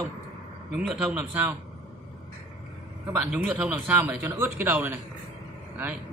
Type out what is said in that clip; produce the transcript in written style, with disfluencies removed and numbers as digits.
Nhúng nhựa thông làm sao? Các bạn nhúng nhựa thông làm sao mà để cho nó ướt cái đầu này này. Đấy.